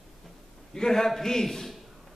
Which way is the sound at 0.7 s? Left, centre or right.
Centre.